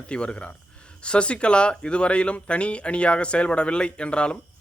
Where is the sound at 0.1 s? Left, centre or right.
Left.